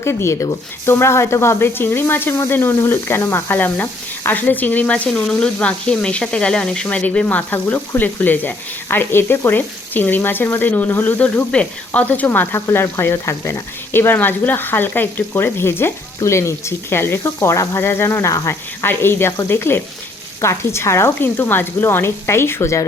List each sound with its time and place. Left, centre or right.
0.0 s speech: left
12.5 s speech: left